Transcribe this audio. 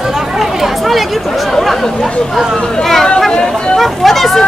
活不了，上来就煮熟了。哎，它活的时候。